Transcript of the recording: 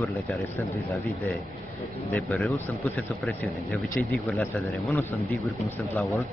Care sunt vis-a-vis de pârâu sunt puse sub presiune. De obicei, digurile astea de Remunu sunt diguri cum sunt la Olt.